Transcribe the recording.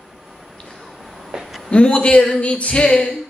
مدرنیته.